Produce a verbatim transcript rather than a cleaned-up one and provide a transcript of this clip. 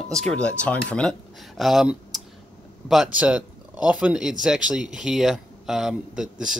Let's get rid of that tone for a minute. Um, but uh, often it's actually here um, that this